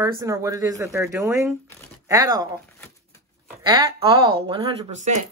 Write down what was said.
Person or what it is that they're doing at all. At all, 100%.